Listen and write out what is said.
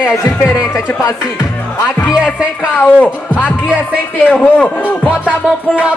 É diferente, é tipo assim. Aqui é sem caô, aqui é sem terror. Bota a mão pro alto.